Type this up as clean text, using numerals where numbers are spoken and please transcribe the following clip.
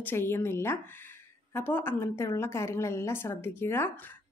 ചെയ്യുന്നില്ല. അപ്പോൾ അങ്ങനത്തെയുള്ള കാര്യങ്ങളെല്ലാം ശ്രദ്ധിക്കുക.